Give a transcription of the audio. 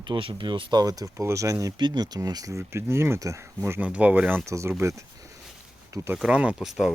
Того, щоб його ставити в положенні піднятому, якщо ви піднімете, можна два варіанти зробити. Тут крана поставити.